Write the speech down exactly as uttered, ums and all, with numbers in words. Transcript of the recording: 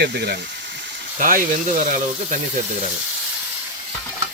சேர்த்துக்கிறாங்க. காய் வெந்து வர அளவுக்கு தண்ணி சேர்த்துக்கிறாங்க.